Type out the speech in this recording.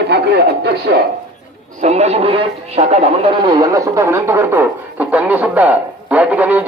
ठाकरे, अध्यक्ष, संभाजी ब्रिगेड शाखा धामणगाव रेल्वे यांना सुद्धा विनंती करतो की त्यांनी सुद्धा या ठिकाणी.